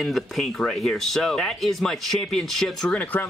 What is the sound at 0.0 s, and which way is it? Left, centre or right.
Speech, centre.